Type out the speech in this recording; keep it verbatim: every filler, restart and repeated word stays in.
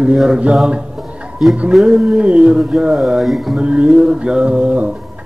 يرجع، يكمل يرجع، يكمل يرجع.